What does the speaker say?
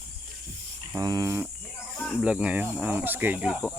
Ang vlog ngayon, ang schedule po.